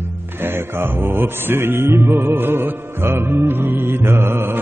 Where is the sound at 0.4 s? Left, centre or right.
Right.